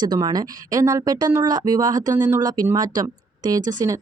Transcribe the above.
ുമാണ്. എന്നാൽ പെട്ടെന്നുള്ള വിവാഹത്തിൽ നിന്നുള്ള പിന്മാറ്റം തേജസിന്.